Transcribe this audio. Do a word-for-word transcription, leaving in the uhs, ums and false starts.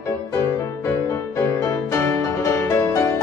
(no speech)